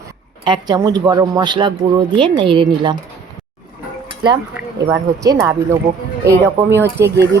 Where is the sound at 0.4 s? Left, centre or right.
Centre.